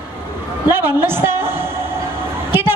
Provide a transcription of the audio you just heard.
ल भन्नुहोस् त, केटा।